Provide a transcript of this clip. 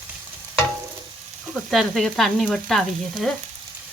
கொத்தரிசிக்கு தண்ணி விட்டு அவியுது.